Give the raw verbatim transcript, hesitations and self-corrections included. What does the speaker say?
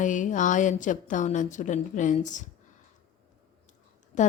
Hi అని చెప్తా ఉన్నాను చూడండి ఫ్రెండ్స్.